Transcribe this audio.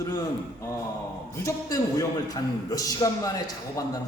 누적된 오염을 단 몇 시간 만에 작업한다는.